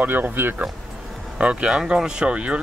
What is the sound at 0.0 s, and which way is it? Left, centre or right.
Speech, right.